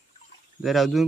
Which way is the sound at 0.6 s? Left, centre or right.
Centre.